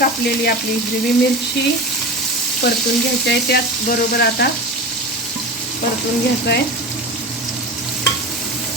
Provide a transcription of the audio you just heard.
कापलेली आपली हिरवी मिरची परतून घ्यायची आहे. त्याचबरोबर आता परतून घ्यायचं आहे.